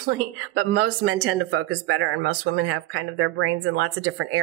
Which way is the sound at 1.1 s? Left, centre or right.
Right.